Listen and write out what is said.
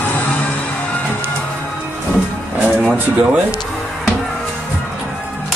And once you go in,